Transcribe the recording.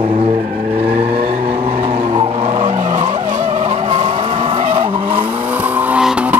(no speech)